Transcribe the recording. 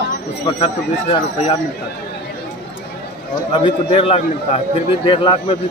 उस वक्त तो 20,000 रुपया मिलता था और अभी तो 1.5 लाख मिलता है, फिर भी 1.5 लाख में भी।